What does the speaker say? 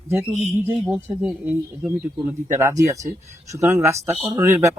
যেহেতু উনি নিজেই বলছে যে এই জমিটুকু উনি দিতে রাজি আছে, সুতরাং রাস্তাকরণের ব্যাপার।